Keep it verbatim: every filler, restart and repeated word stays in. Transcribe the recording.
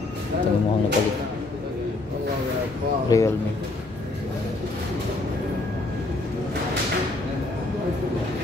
Itong imuhang napalit. Realme.